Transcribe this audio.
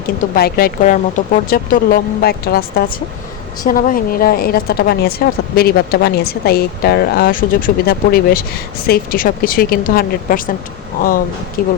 কিন্তু bike ride করার মতো পর্যাপ্ত লম্বা একটা রাস্তা আছে। সেনাবাহিনীরা এই রাস্তাটা বানিয়েছে, অর্থাৎ বেড়িবাঁধটা বানিয়েছে, তাই একটার সুযোগ সুবিধা, পরিবেশ, সেফটি সব কিছুই কিন্তু 100% কী বলবো।